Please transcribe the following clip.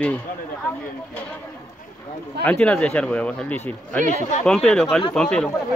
انت ناس شربوا يا خليه يشيل، خليه يشيل. بومبيلو، خليه بومبيلو.